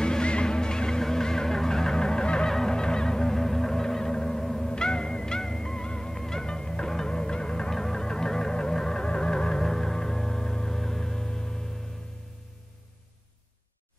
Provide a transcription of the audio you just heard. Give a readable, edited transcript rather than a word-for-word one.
(no speech)